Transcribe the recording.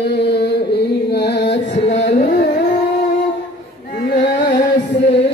Ingat selalu.